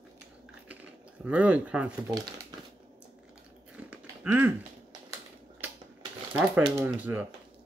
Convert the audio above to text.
Really crunchable. My favorite one's the